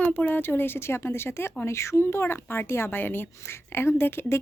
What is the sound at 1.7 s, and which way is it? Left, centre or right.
Speech, left.